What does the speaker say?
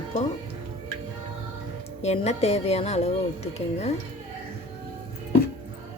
இப்போது எண்ணெய் தேவையான அளவு ஊற்றிக்கோங்க.